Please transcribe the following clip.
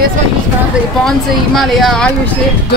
Face wash use பண்ணாலும் சரி, bonds, Himalaya, AYUSH.